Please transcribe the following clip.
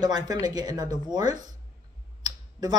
Divine Feminine getting a divorce. Divine